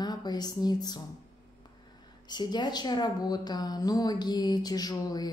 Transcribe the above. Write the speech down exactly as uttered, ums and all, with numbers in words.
На поясницу. Сидячая работа, ноги тяжелые.